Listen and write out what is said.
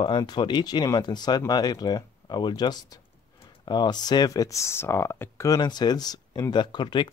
And for each element inside my array, I will just save its occurrences in the correct.